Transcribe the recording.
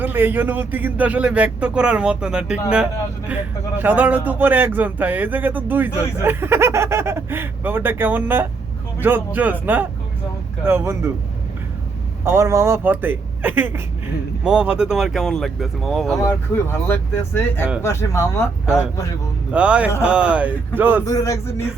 আসলে এই অনুভূতি কিন্তু আসলে ব্যক্ত করার মতো না, ঠিক না? এটা আসলে ব্যক্ত করা যায় না। সাধারণত উপরে একজন থাকে, এই জায়গায় তো দুইজন। ব্যাপারটা কেমন না? খুবই জোস জোস না? খুবই চমৎকার। তো বন্ধু, আমার মামা ফতে, মামা ফতে, তোমার কেমন লাগতেছে মামা বলো? আমার খুবই ভালো লাগতেছে, এক পাশে মামা আর এক পাশে বন্ধু। হায় হায়, জোস। বন্ধুরা রাখছে নিচে।